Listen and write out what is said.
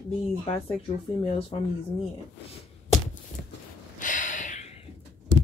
These bisexual females from these men.